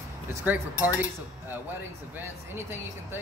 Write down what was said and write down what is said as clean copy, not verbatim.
It's great for parties, weddings, events, anything you can think.